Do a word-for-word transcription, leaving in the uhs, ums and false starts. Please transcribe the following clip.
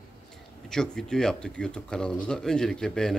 Birçok video yaptık YouTube kanalımızda. Öncelikle beğene